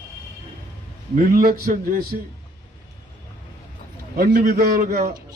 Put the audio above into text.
నిర్లక్ష్యం చేసి అన్ని విధాలుగా.